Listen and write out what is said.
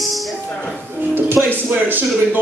The place where it should have been going.